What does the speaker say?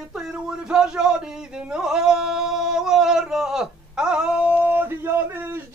طير والفجاني ذماورة عافية.